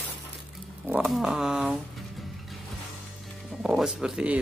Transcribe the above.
Wow. Oh, seperti